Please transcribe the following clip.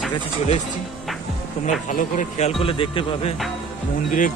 কাছে চলে এসেছি। তোমরা ভালো করে খেয়াল করলে দেখতে পাবে মন্দিরের।